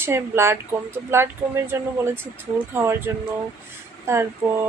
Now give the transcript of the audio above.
Blood কম, তো blood কমের জন্য বলেছি থুর খাওয়ার জন্য। তারপর।